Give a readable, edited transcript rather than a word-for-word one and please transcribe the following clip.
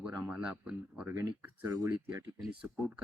आम्हाला आपण ऑर्गॅनिक चळवळीत या ठिकाणी सपोर्ट.